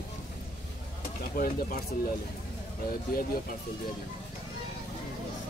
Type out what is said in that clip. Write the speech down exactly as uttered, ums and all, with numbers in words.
তারপর এনতে পার্সেল দিয়ে দিও, পার্সেল দিয়ে দিও।